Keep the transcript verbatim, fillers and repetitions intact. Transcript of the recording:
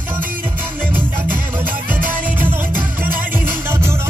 ویر کانے منڈا قائم لگدا نی، جدوں جٹ ریڈی ہوندا۔